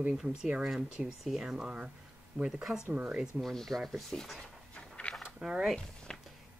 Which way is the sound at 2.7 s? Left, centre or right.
Right.